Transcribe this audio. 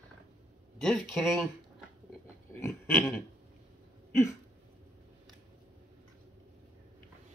Just kidding.